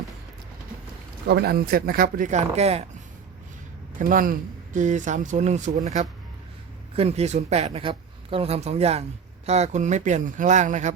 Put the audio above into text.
ก็เป็นอันเสร็จนะครับวิธีการแก้ Canon G3010 นะครับ ขึ้น P08 นะครับ ก็ต้องทำสองอย่าง ถ้าคุณไม่เปลี่ยนข้างล่างนะครับ